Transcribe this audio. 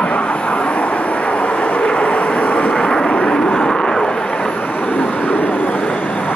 (no speech)